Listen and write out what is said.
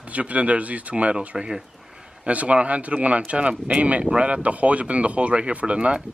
Jupiter, there's these two metals right here. And so what I'm trying to do when I'm trying to aim it right at the hole, you put the holes right here for the nut.